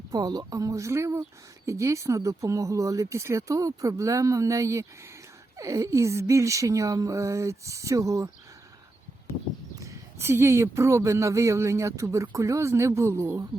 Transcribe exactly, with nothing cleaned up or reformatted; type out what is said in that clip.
Впало, а можливо, і дійсно допомогло. Але після того проблеми в неї із збільшенням цього, цієї проби на виявлення туберкульозу не було.